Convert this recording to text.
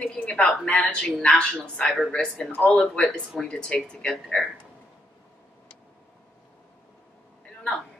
Thinking about managing national cyber risk and all of what it's going to take to get there? I don't know.